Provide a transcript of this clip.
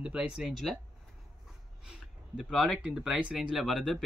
இந்த ப்ரைஸ் ரேஞ்சில் இந்த ப்ராடக்ட் இந்த ப்ரைஸ் ரேஞ்சில் வருது.